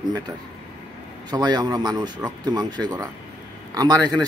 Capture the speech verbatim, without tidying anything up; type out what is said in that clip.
Matter. সবাই আমরা মানুষ, রক্তে মাংসে গড়া। আমার এখানে।